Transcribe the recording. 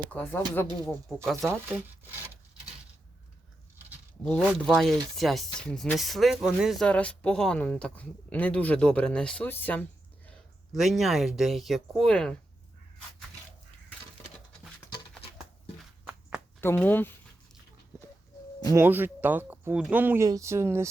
Показав, забув вам показати. Було два яйця знесли, вони зараз погано, не так, не дуже добре несуться. Линяють деякі кури. Тому можуть так по одному яйцю.